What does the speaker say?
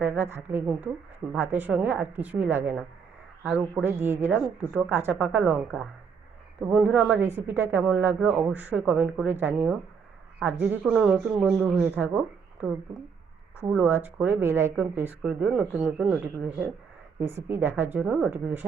থাকলে কিন্তু ভাতের সঙ্গে আর কিছুই লাগে না। আর উপরে দিয়ে দিলাম দুটো কাঁচা পাকা লঙ্কা। তো বন্ধুরা, আমার রেসিপিটা কেমন লাগলো অবশ্যই কমেন্ট করে জানিও। আর যদি কোনো নতুন বন্ধু হয়ে থাকো তো ফুল ওয়াচ করে bell icon press করে দিও নতুন নতুন নোটিফিকেশান রেসিপি দেখার জন্য নোটিফিকেশান।